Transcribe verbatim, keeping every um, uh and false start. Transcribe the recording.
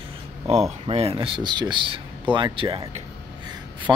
Oh man, this is just blackjack.